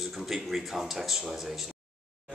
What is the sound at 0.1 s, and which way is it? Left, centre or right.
Speech, centre.